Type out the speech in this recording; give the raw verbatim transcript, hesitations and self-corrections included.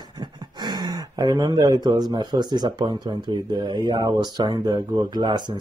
I remember it was my first disappointment with the A R. I was trying the Google Glass and